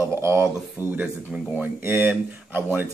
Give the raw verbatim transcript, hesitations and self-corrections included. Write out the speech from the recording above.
All the food that's been going in. I wanted to